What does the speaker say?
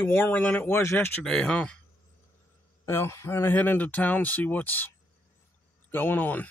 Warmer than it was yesterday, huh? Well, I'm gonna head into town and see what's going on.